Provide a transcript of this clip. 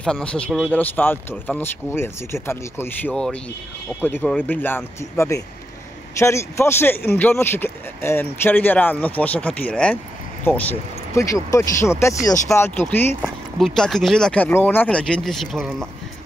Fanno lo stesso colore dell'asfalto, li fanno scuri anziché farli con i fiori o con dei colori brillanti. Vabbè, forse un giorno ci arriveranno forse a capire, eh? Forse. Poi ci sono pezzi di asfalto qui buttati così alla Carlona che la gente si può.